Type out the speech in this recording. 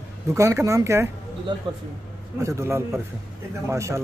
दुकान का नाम क्या है? दुलाल परफ्यूम। अच्छा, दुलाल परफ्यूम, माशाल्लाह।